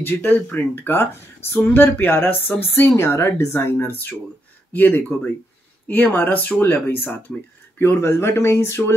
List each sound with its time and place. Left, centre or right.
0.0 s speech: left